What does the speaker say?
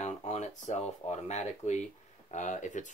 On itself automatically. If it's